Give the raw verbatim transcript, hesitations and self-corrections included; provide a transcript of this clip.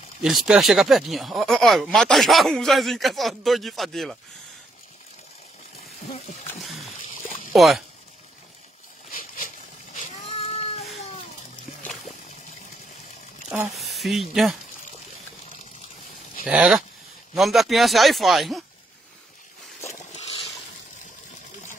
Ele espera chegar pertinho. Ó, ó, ó, mata já um Zezinho com essa doidiça dele. Olha. A filha. Pega. O nome da criança é aí faz.